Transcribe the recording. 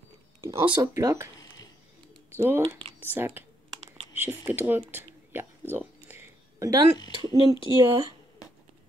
Den Ausweichblock. So, zack. Shift gedrückt. Ja, so. Und dann nimmt ihr.